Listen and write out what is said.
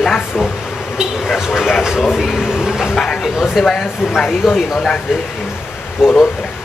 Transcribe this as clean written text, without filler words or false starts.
Lazo. ¿Cazuelazo? Sí, para que no se vayan sus maridos y no las dejen por otra.